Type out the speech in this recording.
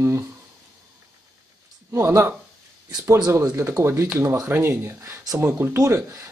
Ну, она использовалась для такого длительного хранения самой культуры.